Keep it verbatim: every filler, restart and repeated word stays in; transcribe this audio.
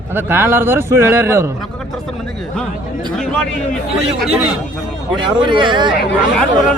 ಅದ ಕಾಣ್ಲಾರ್ದವ್ರು ಸುಳ್ಳು ಹೇಳ್ಯಾರ್ರಿ ಅವರು. ಈಗ ನೋಡಿ.